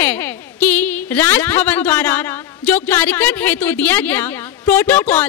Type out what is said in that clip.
है कि राजभवन द्वारा जो कार्यक्रम हेतु दिया गया प्रोटोकॉल।